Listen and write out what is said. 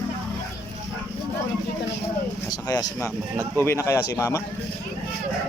Nasaan kaya si Mama? Nag-uwi na kaya si Mama?